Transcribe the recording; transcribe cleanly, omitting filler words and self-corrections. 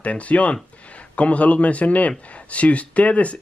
Atención, como se los mencioné, si ustedes